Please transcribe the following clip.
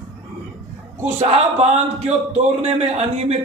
कुसहा बांध को तोड़ने में अनियमित।